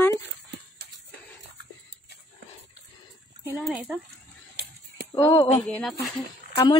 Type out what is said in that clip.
Hila na ito? Oo. Pwede na pa. Amo.